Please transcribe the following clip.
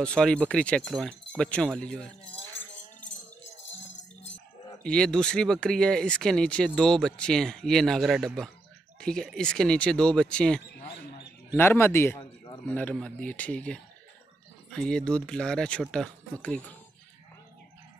Sorry बकरी check करवाएं, बच्चों वाली जो है। ये दूसरी बकरी है, इसके नीचे दो बच्चे हैं। ये नागरा डब्बा, ठीक है, इसके नीचे दो बच्चे हैं। नर मादी है, नर मादी है, ठीक है। ये दूध पिला रहा है छोटा बकरी को।